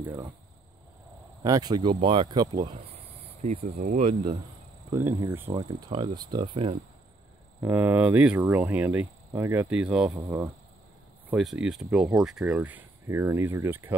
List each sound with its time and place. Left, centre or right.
0.0 s speech: centre
1.4 s speech: centre
4.9 s speech: centre
7.6 s speech: centre
11.2 s speech: centre